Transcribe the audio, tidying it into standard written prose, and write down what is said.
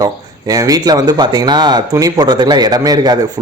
என் வீட்டில் வந்து பார்த்தீங்கன்னா துணி போடுறதுக்குலாம் இடமே இருக்காது.